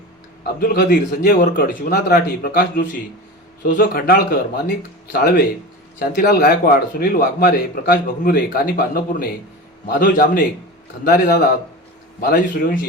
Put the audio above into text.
Abdul Khadir, Sanjay Varkad, Shivnath Rathi, Prakash Joshi, Soso Khandalkar, Manik Salve, Shantilal Gaikwad, Sunil Waghmare, Prakash भगनुरे, Kanif Annapurne, Madhav Jamnik, Khandare Dada, Balaji Suryavanshi.